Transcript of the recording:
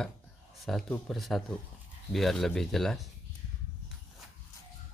Satu persatu biar lebih jelas.